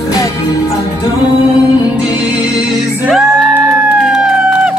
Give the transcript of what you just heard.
I don't deserve.